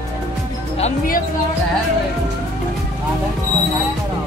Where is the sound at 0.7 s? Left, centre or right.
Left.